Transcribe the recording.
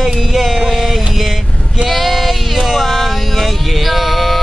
Yeah.